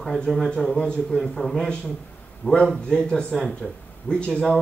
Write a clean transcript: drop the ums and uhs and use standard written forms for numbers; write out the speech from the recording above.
Hydrometeorological Information World Data Center, which is our